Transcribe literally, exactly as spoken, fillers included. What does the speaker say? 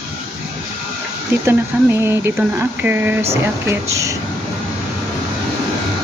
Dito na kami. Dito na Aker, si Akich.